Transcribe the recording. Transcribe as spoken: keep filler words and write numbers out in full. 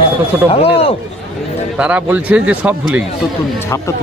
ছোট ছোট বোনেরা, তারা বলছে যে সব ভুলে গেছে।